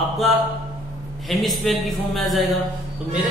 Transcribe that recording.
आपका हेमिस्फीयर की फॉर्म में आ जाएगा। तो मेरे